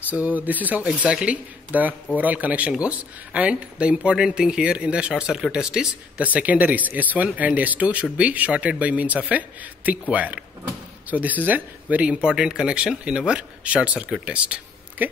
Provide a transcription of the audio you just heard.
So this is how exactly the overall connection goes. And the important thing here in the short circuit test is the secondaries S1 and S2 should be shorted by means of a thick wire. So this is a very important connection in our short circuit test. Okay.